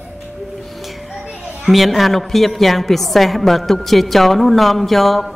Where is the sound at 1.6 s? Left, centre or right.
Centre.